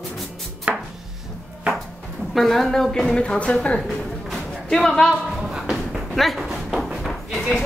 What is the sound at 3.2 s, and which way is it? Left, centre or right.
Speech, centre.